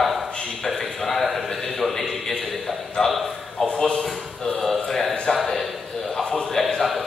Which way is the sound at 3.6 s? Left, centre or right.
Left.